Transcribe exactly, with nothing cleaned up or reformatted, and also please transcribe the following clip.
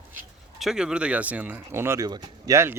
Çök, öbürü de gelsin yanına. Onu arıyor bak. Gel.